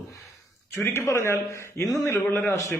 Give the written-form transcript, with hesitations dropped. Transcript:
ചുരുക്കി പറഞ്ഞാൽ ഇന്ന് നിലവിലുള്ള രാഷ്ട്രീയ